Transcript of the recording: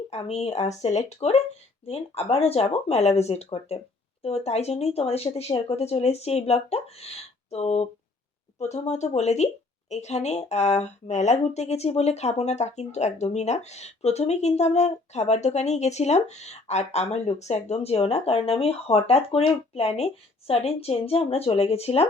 আমি সিলেক্ট করে দেন আবারও যাব মেলা ভিজিট করতে। তো তাই জন্যই তোমাদের সাথে শেয়ার করতে চলে এসেছি এই ব্লগটা। তো প্রথমত বলে দিই, এখানে মেলা ঘুরতে গেছি বলে খাবো না তা কিন্তু একদমই না। প্রথমে কিন্তু আমরা খাবার দোকানেই গেছিলাম। আর আমার লুকস একদম যেও না, কারণ আমি হঠাৎ করে প্ল্যানে সাডেন চেঞ্জে আমরা চলে গেছিলাম।